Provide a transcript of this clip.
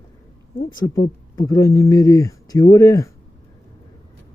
Ну, це, по крайней мере, теорія.